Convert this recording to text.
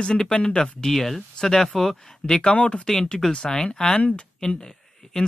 Is independent of dl, so therefore they come out of the integral sign and in